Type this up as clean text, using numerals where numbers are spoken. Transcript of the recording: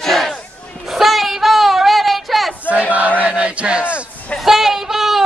Save our NHS! Save our NHS! Save our